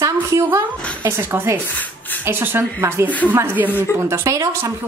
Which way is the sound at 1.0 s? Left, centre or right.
Right.